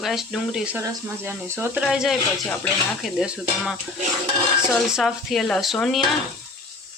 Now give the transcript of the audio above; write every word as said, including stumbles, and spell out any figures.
Guys, ડુંગળી સરસ મજાની સોતરાઈ જાય પછી આપણે નાખી દઈશું તેમાં સલ સાફ થયેલા સોનિયા.